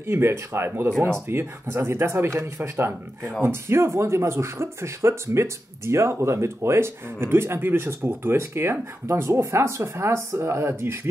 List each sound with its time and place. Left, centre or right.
0.0 s speech: right